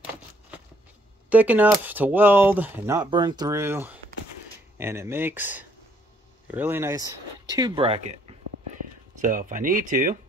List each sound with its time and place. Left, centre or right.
1.3 s speech: centre; by 10.1 s right